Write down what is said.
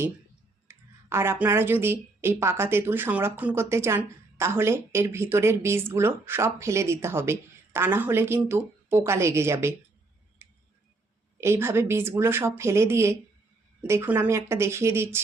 আর আপনারা যদি এই পাকা তেঁতুল সংরক্ষণ করতে চান তাহলে এর ভিতরের বীজগুলো সব ফেলে দিতে হবে, তা না হলে কিন্তু পোকা লেগে যাবে। এইভাবে বীজগুলো সব ফেলে দিয়ে দেখুন আমি একটা দেখিয়ে দিচ্ছি।